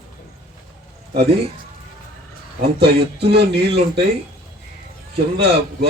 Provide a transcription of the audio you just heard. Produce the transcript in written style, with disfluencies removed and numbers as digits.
అది అంత ఎత్తులో నీళ్లుంటాయి, కింద.